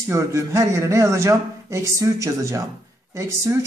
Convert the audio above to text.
Gördüğüm her yere ne yazacağım? Eksi 3 yazacağım. Eksi 3.